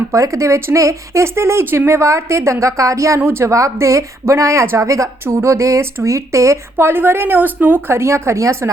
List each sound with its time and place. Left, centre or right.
0.1 s speech: right